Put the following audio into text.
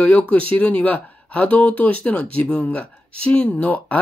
をよく知るには、波動としての自分が真の